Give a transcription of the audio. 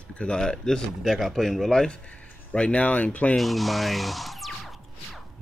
Because this is the deck I play in real life. Right now I'm playing my